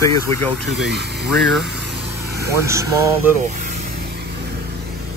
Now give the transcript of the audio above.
See, as we go to the rear, one small little